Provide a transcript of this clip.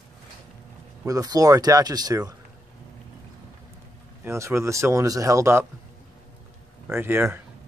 Where the floor attaches to. You know, it's where the cylinders are held up. Right here.